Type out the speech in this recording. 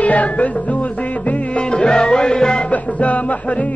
بالزوز دين يا ويا بحزام حرير.